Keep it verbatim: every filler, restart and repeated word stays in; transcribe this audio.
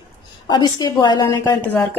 अब इसके बॉयल आने का इंतजार।